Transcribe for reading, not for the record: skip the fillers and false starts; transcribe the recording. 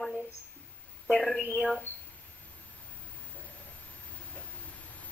De ríos.